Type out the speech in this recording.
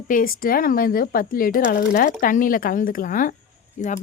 பேஸ்ட்டை நம்ம இந்த 10 லிட்டர் அளவில் தண்ணியில் கலந்துக்கலாம். இது.